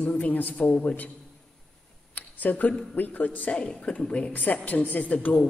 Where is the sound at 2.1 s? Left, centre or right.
Left.